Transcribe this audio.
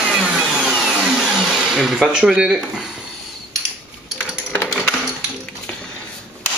E vi faccio vedere.